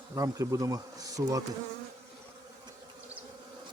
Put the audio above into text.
Рамки будемо зсувати.